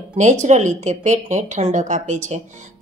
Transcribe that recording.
Naturally તે પેટને ઠંડક આપે છે.